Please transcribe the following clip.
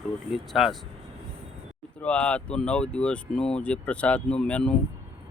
રોટલી, છાશ. મિત્રો, આ હતું 9 દિવસનું જે પ્રસાદનું મેનુ.